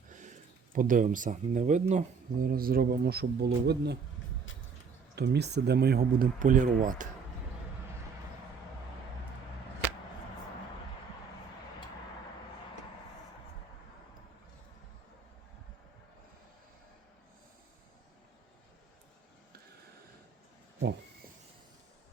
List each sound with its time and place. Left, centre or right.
0.1 s speech: right
5.1 s speech: right